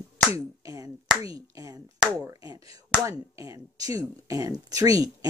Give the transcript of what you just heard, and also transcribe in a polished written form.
2 and 3 and 4 and 1 and 2 and 3.